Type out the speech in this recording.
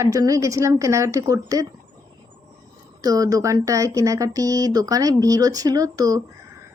তার জন্যই গেছিলাম কেনাকাটি করতে। তো দোকানটায় কেনাকাটি, দোকানে ভিড়ও ছিল তো।